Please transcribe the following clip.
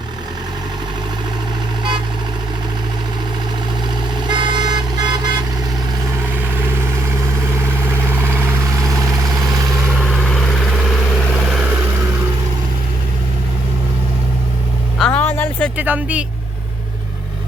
ആഹാ, നല്ല സെറ്റ് തന്തി.